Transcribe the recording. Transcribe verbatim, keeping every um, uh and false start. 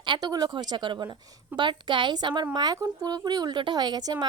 এতগুলো খরচা করবো না। বাট গাইস, আমার মা এখন পুরোপুরি উল্টোটা হয়ে গেছে। মা।